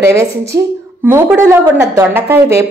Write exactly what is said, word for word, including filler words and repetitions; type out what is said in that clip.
ప్రవేశించి మూకుడులో ఉన్న దొండకాయ వేపు.